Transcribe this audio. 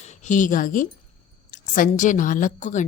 ಹೀಗಾಗಿ ಸಂಜೆ 4 ಗಂಟೆ.